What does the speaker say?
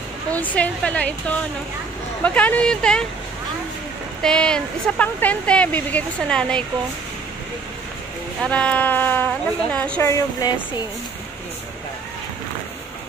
Wholesale pala ito, no? Magkano yun, te? 10. Isa pang 10, te. Bibigay ko sa nanay ko. Para, alam mo na, share your blessing.